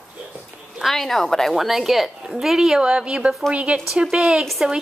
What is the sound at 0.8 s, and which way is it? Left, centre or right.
Speech, centre.